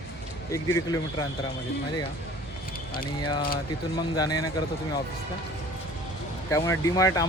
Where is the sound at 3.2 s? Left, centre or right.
Centre.